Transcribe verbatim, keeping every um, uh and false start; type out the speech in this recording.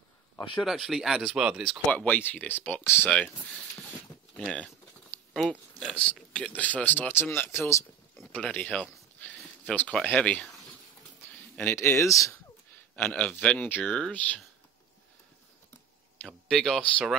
I should actually add as well that it's quite weighty, this box, so yeah. Oh, let's get the first item. That feels, bloody hell, feels quite heavy. And it is an Avengers, a big ass surround.